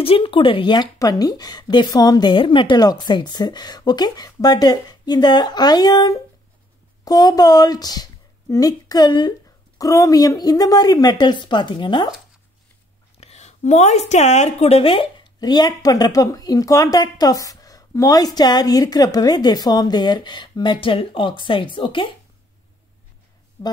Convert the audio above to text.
கூட ரியாக்ட் பண்ணி they form their metal oxides. Okay, but இந்த iron, cobalt, nickel, chromium இந்த மாதிரி மெட்டல்ஸ் பார்த்தீங்கன்னா மாய்ஸ்ட் ஏர் கூடவே ரியாக்ட் பண்ணுறப்ப, in contact of moist air இருக்கிறப்பவே they form their metal oxides. Okay.